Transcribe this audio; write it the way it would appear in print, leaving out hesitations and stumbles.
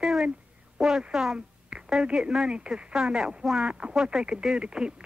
Doing was they were getting money to find out what they could do to keep